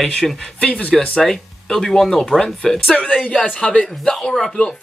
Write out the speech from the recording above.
FIFA's going to say it'll be 1-0 Brentford. So there you guys have it. That will wrap it up.